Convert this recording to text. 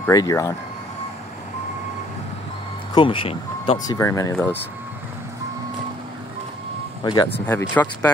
Grade you're on. Cool machine. Don't see very many of those. We got some heavy trucks back.